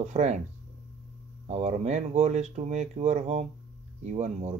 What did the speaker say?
So friends, our main goal is to make your home even more